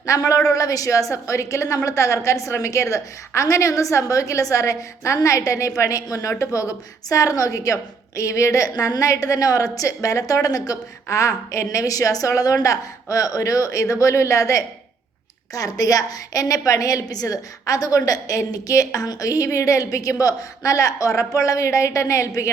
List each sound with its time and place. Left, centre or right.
0.0 s a woman's voice: left